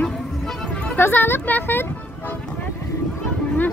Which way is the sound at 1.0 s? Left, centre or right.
Left.